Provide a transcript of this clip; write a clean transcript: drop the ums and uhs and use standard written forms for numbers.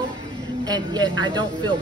And yet I don't feel